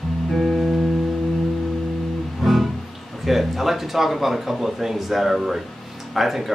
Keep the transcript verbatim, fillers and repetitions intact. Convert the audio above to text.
Okay, I'd like to talk about a couple of things that are, I think